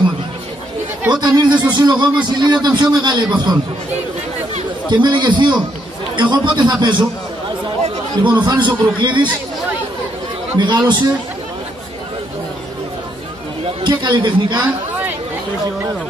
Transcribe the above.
Όταν ήρθε στο σύλλογό μας, η λύρα ήταν πιο μεγάλη από αυτόν. Και με έλεγε, θείο, εγώ πότε θα παίζω; Λοιπόν, ο Φάνης ο Κουρουκλίδης μεγάλωσε και καλλιτεχνικά.